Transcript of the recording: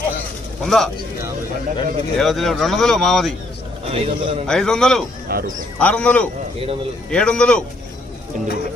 ఉందా? 200 మామది. 500, 600, 700.